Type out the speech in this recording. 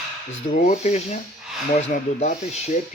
З другого тижня можна додати ще.